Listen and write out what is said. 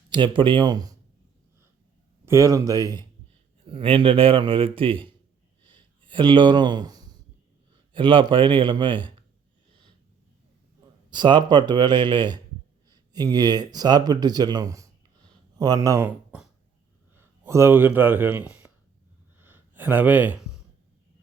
எப்படியும் பேருந்தை நீண்ட நேரம் நிறுத்தி எல்லோரும் எல்லா பயணிகளுமே சாப்பாட்டு வேளையிலே இங்கே சாப்பிட்டு செல்லும் வண்ணம் உதவுகின்றார்கள். எனவே.